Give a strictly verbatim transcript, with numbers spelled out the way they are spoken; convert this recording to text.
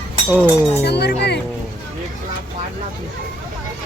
ओ. शंभर रुपये.